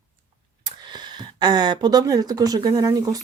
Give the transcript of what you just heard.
Podobnej dlatego, że generalnie